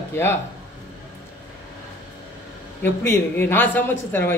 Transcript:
இருக்கியா? எப்படி இருக்கு? நான் சமைச்சு தரவா?